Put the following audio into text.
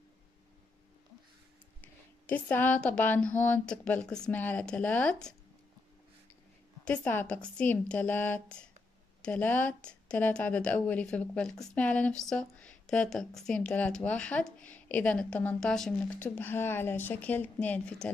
9 طبعا هون تقبل القسمة على 3، 9 تقسيم 3 3، 3 عدد أولي فبقبل القسمة على نفسه، 3 تقسيم 3 1. إذا 18 بنكتبها على شكل 2 في 3.